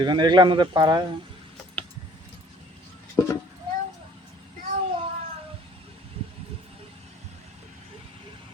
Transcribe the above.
দিবেন। এগুলার মধ্যে পাড়ায়।